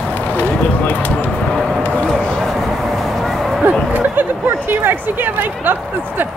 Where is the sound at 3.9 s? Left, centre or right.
Right.